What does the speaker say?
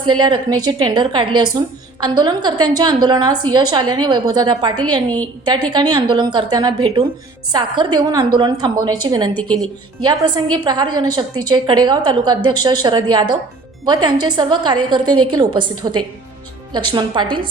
असलेल्या रकमेचे टेंडर काढले असून आंदोलनकर्त्यांच्या आंदोलनास यश आल्याने वैभवदादा पाटील यांनी त्या ठिकाणी आंदोलनकर्त्यांना भेटून साखर देऊन आंदोलन थांबवण्याची विनंती केली. याप्रसंगी प्रहार जनशक्तीचे कडेगाव तालुकाध्यक्ष शरद यादव व त्यांचे सर्व कार्यकर्ते देखील उपस्थित होते. लक्ष्मण पाटील.